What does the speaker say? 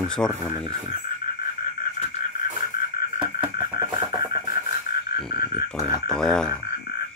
Longsor namanya di sini. Toel-toel.